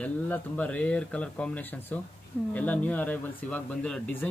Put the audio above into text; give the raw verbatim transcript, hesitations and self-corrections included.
ಎಲ್ಲ ತುಂಬಾ rare colour combinations, ಎಲ್ಲ ನ್ಯೂ ಅರೈವಲ್ಸ್ ಇವಾಗ ಬಂದಿರೋ ಡಿಸೈನ್.